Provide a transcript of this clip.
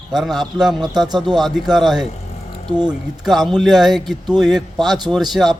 कारण आपला मताचा जो अधिकार आहे तो इतका अमूल्य आहे की तो एक 5 वर्ष.